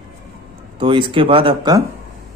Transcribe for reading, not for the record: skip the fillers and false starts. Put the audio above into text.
तो इसके बाद आपका।